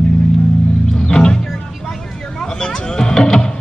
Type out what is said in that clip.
I'm into it.